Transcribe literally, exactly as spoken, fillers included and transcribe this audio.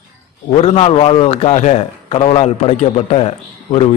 ஒரு நாள் வாழ்வதற்காக கடவுளால் படைக்கப்பட்ட ஒரு.